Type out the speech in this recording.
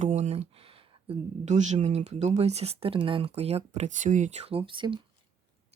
Дрони. Дуже мені подобається Стерненко, як працюють хлопці.